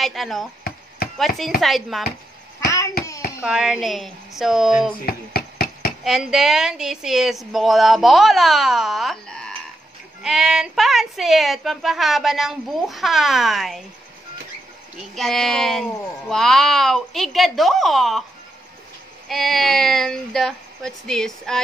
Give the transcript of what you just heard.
Kahit ano. What's inside, ma'am? Karne. Karne. So, and then this is bola bola. And pancit, pampahaba ng buhay. Igado. And wow, igado. And what's this?